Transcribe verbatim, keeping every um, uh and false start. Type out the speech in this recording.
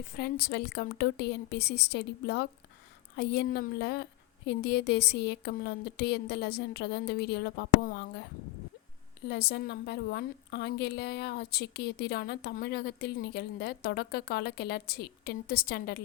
Friends, welcome to T N P S C study blog. ஐஎன்எம்மில் இந்திய தேசிய இயக்கம்ல வந்துட்டு எந்த லெசன்றதை இந்த வீடியோவில் பார்ப்போம் வாங்க. Lesson number one, ஆங்கிலேய ஆட்சிக்கு எதிரான தமிழகத்தில் நிகழ்ந்த தொடக்க கால கிளர்ச்சி, டென்த்து ஸ்டாண்டர்டில்.